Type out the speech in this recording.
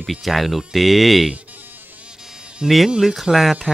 ពីចៅនោះទេ។ នាងឮខ្លាថា។